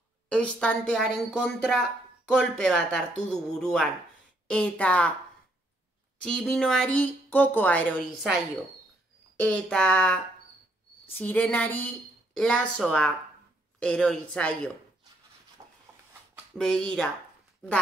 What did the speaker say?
Estantearen kontra kolpe bat hartu du buruan eta tximinoari kokoa erori zaio eta sirenari lazoa erori zaio. Begira.